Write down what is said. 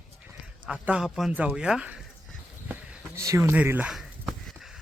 आता आपण जाऊया शिवनेरीला.